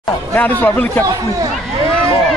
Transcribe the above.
Now this is where I really kept it.